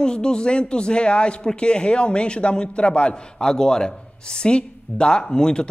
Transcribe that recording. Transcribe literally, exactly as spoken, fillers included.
Uns duzentos reais, porque realmente dá muito trabalho. Agora, se dá muito